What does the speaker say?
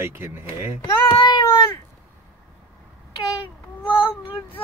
Cake in here. No, I want cake.